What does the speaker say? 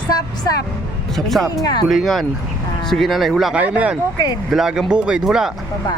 Sap-sap. Sapsap, Tulingan. Tulingan. Sige nanay, hula, kaya mo yan. Bukid. Dalagang bukid, hula. Ano pa ba?